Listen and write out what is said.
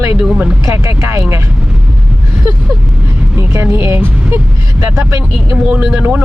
เลยดูเหมือนแค่ใกล้ๆไง นี่แค่นี้เอง แต่ถ้าเป็นอีกอุโมงค์หนึ่งอันนู้น